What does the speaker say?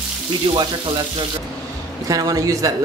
We do watch our cholesterol. You kind of want to use that.